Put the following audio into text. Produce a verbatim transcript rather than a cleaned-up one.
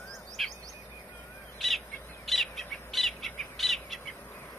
(no speech)